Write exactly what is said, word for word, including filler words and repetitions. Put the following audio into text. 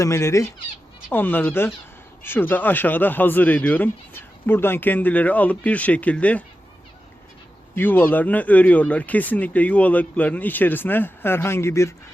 Malzemeleri, onları da şurada aşağıda hazır ediyorum. Buradan kendileri alıp bir şekilde yuvalarını örüyorlar. Kesinlikle yuvalıkların içerisine herhangi bir